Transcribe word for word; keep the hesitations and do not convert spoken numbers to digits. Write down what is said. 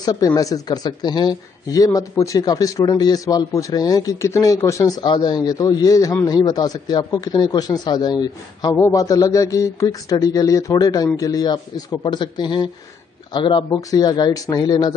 WhatsApp पे message कर सकते हैं। ये मत पूछिए, काफ़ी स्टूडेंट ये सवाल पूछ रहे हैं कि कितने क्वेश्चंस आ जाएंगे, तो ये हम नहीं बता सकते आपको कितने क्वेश्चंस आ जाएंगे। हाँ, वो बात अलग है कि क्विक स्टडी के लिए थोड़े टाइम के लिए आप इसको पढ़ सकते हैं। अगर आप बुक्स या गाइड्स नहीं लेना।